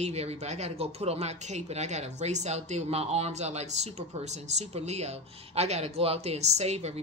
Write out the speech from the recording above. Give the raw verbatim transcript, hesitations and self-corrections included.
Everybody. I gotta go put on my cape and I gotta race out there with my arms out like super person, super Leo. I gotta go out there and save everybody.